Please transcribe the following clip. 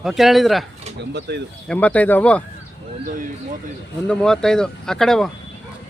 Okay, ಹೇಳಿದ್ರ? 85. 85. ಅವು? 1.35. 1.35. ಆ ಕಡೆ.